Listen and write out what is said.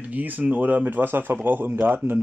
Gießen oder mit Wasserverbrauch im Garten, dann